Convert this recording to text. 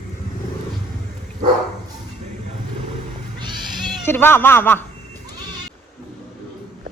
சரி வா வா வா.